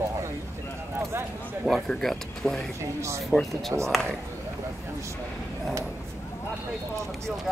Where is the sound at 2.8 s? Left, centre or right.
Right.